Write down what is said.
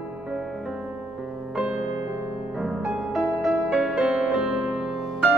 (no speech)